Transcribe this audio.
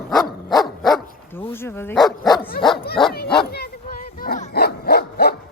Дуже великий кіт.